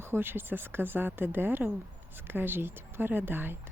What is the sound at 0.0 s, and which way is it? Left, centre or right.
Speech, right.